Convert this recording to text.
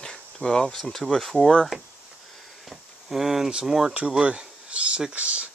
12, some 2x4, and some more 2x6.